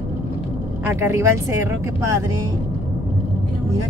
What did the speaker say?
Acá arriba el cerro, qué padre. Mira.